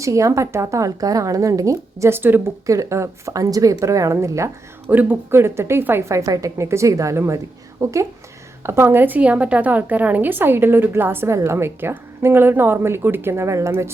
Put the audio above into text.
ചെയ്യാൻ പറ്റാത്ത ആൾക്കാരാണെന്നുണ്ടെങ്കിൽ ജസ്റ്റ് ഒരു ബുക്ക്, 5 പേപ്പർ വേണമെന്നില്ല, ഒരു ബുക്ക് എടുത്തിട്ട് ഈ 5-5-5 ടെക്നിക്ക് ചെയ്താലും മതി. ഓക്കെ, അപ്പോൾ അങ്ങനെ ചെയ്യാൻ പറ്റാത്ത ആൾക്കാരാണെങ്കിൽ സൈഡിൽ ഒരു ഗ്ലാസ് വെള്ളം വെക്കുക. നിങ്ങൾ നോർമലി കുടിക്കുന്ന വെള്ളം വെച്ച്.